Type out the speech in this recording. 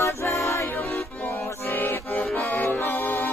Урожаю, кошику.